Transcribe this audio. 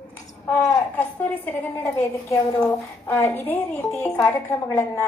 ಕಸ್ತೂರಿ ಸಿರಿಗನ್ನಡ ವೇದಿಕೆಯವರು ಇದೇ ರೀತಿ ಕಾರ್ಯಕ್ರಮಗಳನ್ನ.